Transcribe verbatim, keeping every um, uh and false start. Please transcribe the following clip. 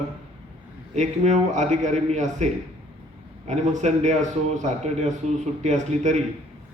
एकमेव अधिकारी मी असेल आणि मग संडे असो, सॅटर्डे असो, सुट्टी असली तरी.